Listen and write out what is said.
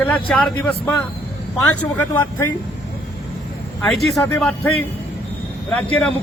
છેલ્લા 4 દિવસમાં 5 વખત વાત થઈ, આઈજી સાથે વાત થઈ, રાજ્યના.